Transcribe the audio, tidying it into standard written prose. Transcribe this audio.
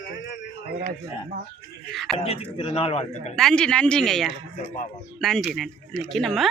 ரஞ்சித்துக்கு திருநாள் வாழ்த்துக்கள். நன்றி, நன்றிங்க ஐயா. நன்றி, நன்றி. இன்னைக்கு நம்ம.